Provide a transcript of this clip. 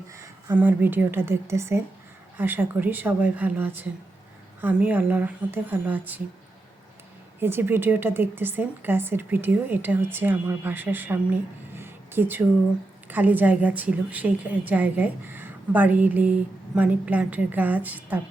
আমার ভিডিওটা দেখতেছেন, আশা করি সবাই ভালো আছেন। আমি আল্লাহর রহমতে ভালো আছি। এই যে ভিডিওটা দেখতেছেন গাছের ভিডিও, এটা হচ্ছে আমার বাসার সামনে কিছু খালি জায়গা ছিল, সেই জায়গায় বাড়িলি মানি প্লান্টের গাছ, তারপর।